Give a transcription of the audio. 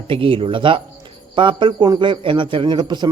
പട്ടികയിലുള്ളത്. Papal conclave എന്ന തെരഞ്ഞെടുപ്പ്.